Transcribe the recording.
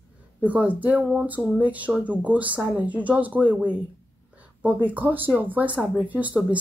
Because they want to make sure you go silent, you just go away. But because your voice have refused to be